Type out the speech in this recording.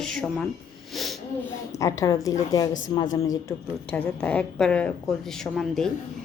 সমান। 18 দিলে দেওয়া গেছে মাঝে মাঝে একটু উপরে উঠে যায়, তাই একবার কবজির সমান দিই।